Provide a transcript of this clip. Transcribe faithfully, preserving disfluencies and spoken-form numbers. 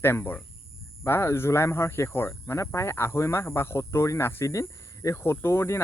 ছেপ্টেম্বৰ বা জুলাই মাহৰ শেষৰ, মানে প্ৰায় আঢ়ৈ মাহ বা সত্তৰ দিন, আশী দিন। এই সত্তৰ দিন।